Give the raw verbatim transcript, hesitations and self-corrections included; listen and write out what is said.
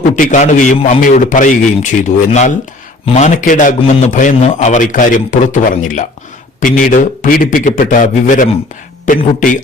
കുട്ടി കാണുകയും അമ്മയോട് പറയുകയും ചെയ്തു. എന്നാൽ മാനക്കേടാകുമെന്ന് ഭയന്ന് അവർ ഇക്കാര്യം പുറത്തു പറഞ്ഞില്ല. പിന്നീട് പീഡിപ്പിക്കപ്പെട്ട വിവരം പെൺകുട്ടി.